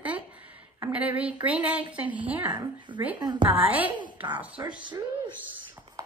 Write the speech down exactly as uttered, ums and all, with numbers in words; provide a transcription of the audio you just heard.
I'm going to read Green Eggs and Ham, written by Doctor Seuss.